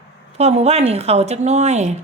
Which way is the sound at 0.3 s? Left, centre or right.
Right.